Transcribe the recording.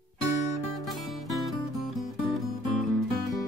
(no speech)